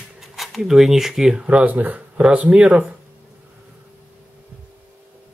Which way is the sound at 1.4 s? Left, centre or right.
Right.